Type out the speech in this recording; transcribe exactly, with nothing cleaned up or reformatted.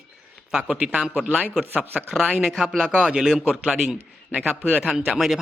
ฝากกดติดตามกดไลค์กด Subscribe นะครับแล้วก็อย่าลืมกดกระดิ่งนะครับเพื่อท่านจะไม่ได้พลาด